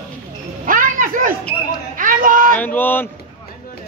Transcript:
And one.